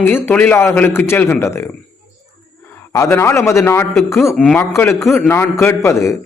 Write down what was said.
தொழிலாளர்களுக்கு செல்கின்றது. அதனால் எமது நாட்டுக்கு மக்களுக்கு நான் கேட்பது,